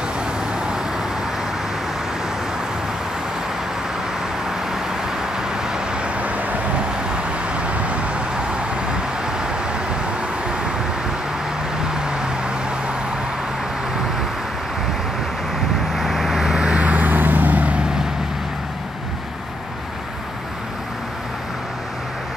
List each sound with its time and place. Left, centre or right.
0.7 s vehicle: centre
5.5 s vehicle: centre
11.9 s vehicle: centre
15.9 s vehicle: centre
16.8 s vehicle: right